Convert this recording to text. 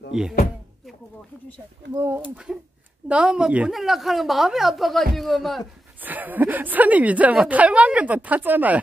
예. 또 그거 해주셨고 뭐 나 막 예. 보낼라 하는 마음이 아파가지고 막. 스님 이제 뭐 탈 만큼도 탔잖아요.